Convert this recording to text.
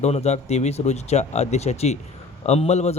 2023 रोजीच्या आदेशाची अंमलबजावणी.